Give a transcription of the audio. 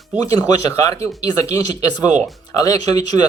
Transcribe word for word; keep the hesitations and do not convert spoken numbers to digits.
Путін хоче Харків і закінчить С В О. Але якщо відчує